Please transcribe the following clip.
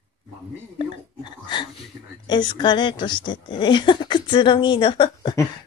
まあ、耳を動かさなきゃいけないという。エスカレートしててね、くつろぎの。